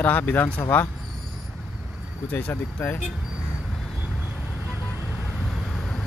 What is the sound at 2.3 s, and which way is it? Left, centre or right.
Speech, left.